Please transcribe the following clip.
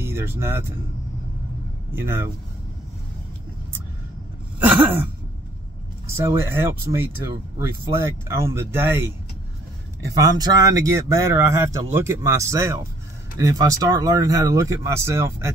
There's nothing, you know. So it helps me to reflect on the day. If I'm trying to get better, I have to look at myself. And if I start learning how to look at myself at